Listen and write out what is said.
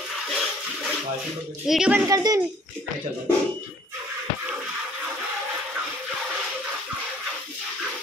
Video बंद कर दूं? चलो।